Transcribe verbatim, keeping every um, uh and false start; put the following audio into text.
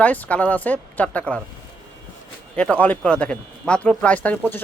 Price. Colour আছে চারটা colour. এটা অলিভ কালার দেখেন, মাত্র প্রাইস থাকে পঁচিশ।